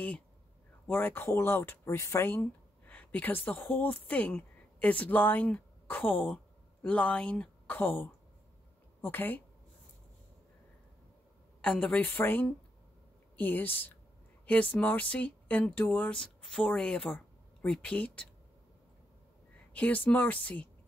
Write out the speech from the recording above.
Where I call out refrain, because the whole thing is line, call, line, call. Okay? And the refrain is, His mercy endures forever. Repeat. His mercy